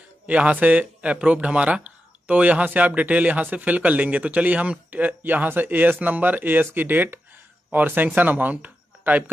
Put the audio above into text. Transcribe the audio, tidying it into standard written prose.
यहाँ से अप्रूव्ड हमारा, तो यहाँ से आप डिटेल यहाँ से फिल कर लेंगे। तो चलिए हम यहाँ से AS number, AS की डेट और sanction amount type.